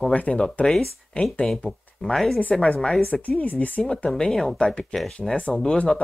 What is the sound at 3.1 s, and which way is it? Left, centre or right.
Speech, left.